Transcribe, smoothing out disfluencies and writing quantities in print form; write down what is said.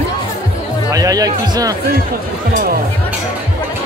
Aïe aïe aïe, cousin.